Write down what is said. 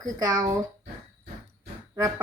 คือเก่า รับ